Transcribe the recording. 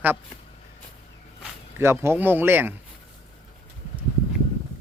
ครับ เกือบ6 โมงแรง